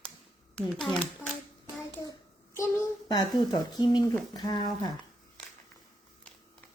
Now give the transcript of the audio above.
นี่เคียง ปลาทู ปลาทูทอดขี้มิ้นคลุกข้าวค่ะ